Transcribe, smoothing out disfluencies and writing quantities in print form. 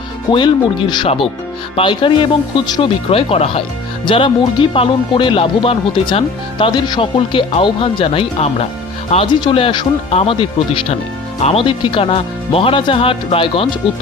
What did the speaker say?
কোয়েল মুরগির শাবক পাইকারি এবং খুচরো বিক্রয় করা হয়। যারা মুরগি পালন করে লাভবান হতে চান, তাদের সকলকে আহ্বান জানাই আমরা। আজই চলে আসুন আমাদের প্রতিষ্ঠানে। আমাদের ঠিকানা মহারাজাহাট, রায়গঞ্জ, উত্তর।